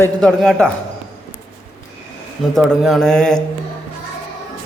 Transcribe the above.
തുടങ്ങാട്ടാ, ഇന്ന് തുടങ്ങുകയാണ്.